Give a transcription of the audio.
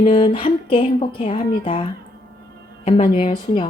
우리는 함께 행복해야 합니다. 엠마누엘 수녀.